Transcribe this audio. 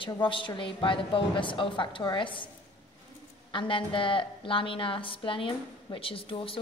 Rostrally by the bulbus olfactorius, and then the lamina splenium, which is dorsal.